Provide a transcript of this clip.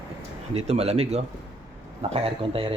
Dito malamig oh. Naka-aircon tayo.